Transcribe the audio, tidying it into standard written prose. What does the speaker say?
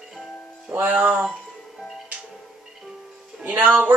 Well, you know, we're